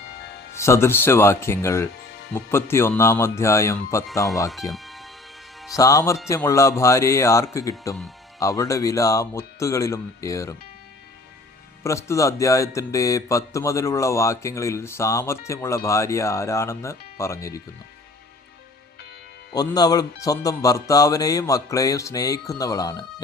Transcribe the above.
സദൃശവാക്യങ്ങൾ 31-ാം അധ്യായം 10-ാം വാക്യം. സാമർഥ്യമുള്ള ഭാര്യയെ ആർക്ക് കിട്ടും? അവളുടെ വില മുത്തുകളിലും ഏറും. പ്രസ്തുത അധ്യായത്തിന്റെ 10 മുതലുള്ള വാക്യങ്ങളിൽ സാമർഥ്യമുള്ള ഭാര്യ ആരാണെന്ന് പറഞ്ഞിരിക്കുന്നു. ഒന്ന്, അവൾ സ്വന്തം ഭർത്താവിനെയും മക്കളെയും സ്നേഹിക്കുന്നവളാണ്.